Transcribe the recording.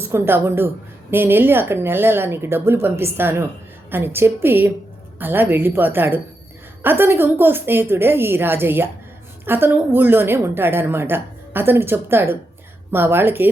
చూసుకుంటా ఉండు, నేను వెళ్ళి అక్కడ నెల నెలా నీకు డబ్బులు పంపిస్తాను అని చెప్పి అలా వెళ్ళిపోతాడు. అతనికి ఇంకో స్నేహితుడే ఈ రాజయ్య. అతను ఊళ్ళోనే ఉంటాడనమాట. అతనికి చెప్తాడు, మా వాళ్ళకి.